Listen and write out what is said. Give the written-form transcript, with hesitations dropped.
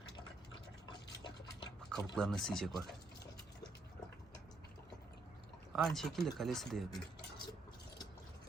Bak kabuklarını siyecek bak. Aynı şekilde kalesi de yapıyor.